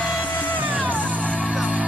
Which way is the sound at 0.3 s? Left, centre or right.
Left.